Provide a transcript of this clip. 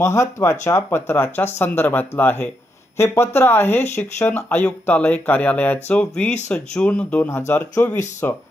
महत्त्वाच्या पत्राच्या संदर्भातलं आहे. हे पत्र आहे शिक्षण आयुक्तालय कार्यालयाचं 20 जून 2024चं.